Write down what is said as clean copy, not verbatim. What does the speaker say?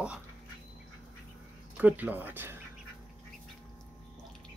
Good Lord.